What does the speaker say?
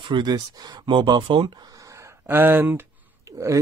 Through this mobile phone. And